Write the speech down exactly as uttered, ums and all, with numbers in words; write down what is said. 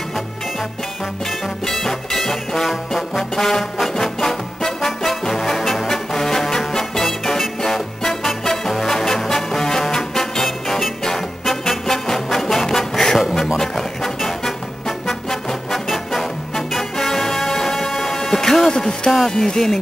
Show me Moneypenny. The Cars of the Stars Museum in